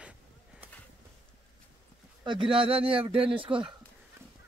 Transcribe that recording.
गिराना नहीं है अब डेन इसको।